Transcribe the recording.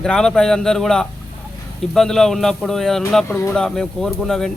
గ్రామ ప్రజలందరూ కూడా ఇబ్బందులో ఉన్నప్పుడు ఏదైనా ఉన్నప్పుడు కూడా మేము కోరుకున్న.